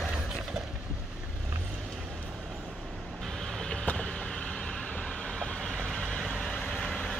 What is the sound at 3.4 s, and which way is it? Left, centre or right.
Vehicle, centre.